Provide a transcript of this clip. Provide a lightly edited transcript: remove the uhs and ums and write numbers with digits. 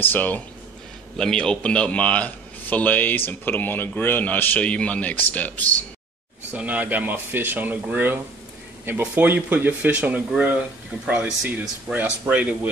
So let me open up my fillets and put them on the grill, and I'll show you my next steps. So now I got my fish on the grill. And before you put your fish on the grill, you can probably see the spray. I sprayed it with